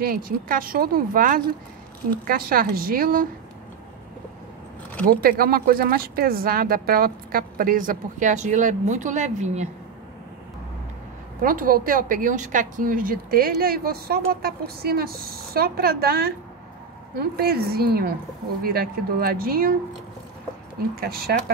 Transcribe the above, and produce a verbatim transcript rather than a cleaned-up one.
Gente, encaixou no vaso, encaixa a argila. Vou pegar uma coisa mais pesada pra ela ficar presa, porque a argila é muito levinha. Pronto, voltei, ó, peguei uns caquinhos de telha e vou só botar por cima, só pra dar um pezinho. Vou virar aqui do ladinho, encaixar pra